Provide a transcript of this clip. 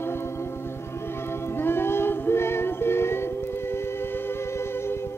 The blessed.